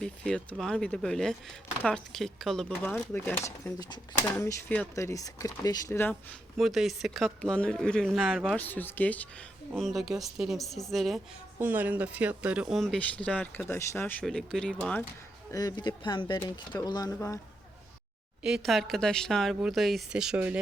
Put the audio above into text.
Bir fiyatı var. Bir de böyle tart kek kalıbı var. Bu da gerçekten de çok güzelmiş. Fiyatları ise 45 lira. Burada ise katlanır ürünler var. Süzgeç. Onu da göstereyim sizlere. Bunların da fiyatları 15 lira arkadaşlar. Şöyle gri var. Bir de pembe renkte olanı var. Evet arkadaşlar, burada ise şöyle.